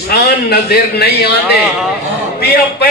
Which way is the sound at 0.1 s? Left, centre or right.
Left.